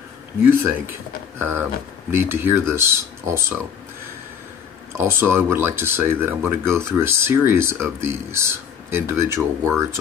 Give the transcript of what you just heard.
You think need to hear this also. Also, I would like to say that I'm going to go through a series of these individual words.